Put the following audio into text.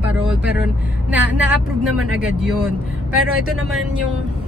Parole, pero na-approve naman agad yon. Pero ito naman yung